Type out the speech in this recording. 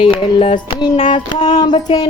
એલસીના સ્તંભ છે.